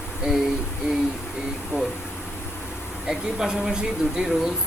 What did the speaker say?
এই এই এই কোড একই পাশাপাশি দুটি রুলস।